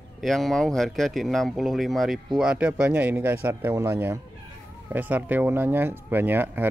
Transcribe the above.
Yang mau harga di 65.000, ada banyak ini Kaisar Teonanya. Kaisar Teonanya banyak.